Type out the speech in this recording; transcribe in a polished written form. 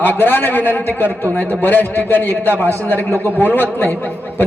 आग्रहाने विनंती करतो, नाही तर बऱ्याच ठिकाणी एकदा भाषण झाले लोक बोलवत नाही, पण.